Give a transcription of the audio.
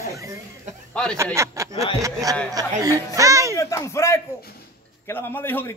Párese ahí. Ese niño es tan fresco que la mamá le dijo.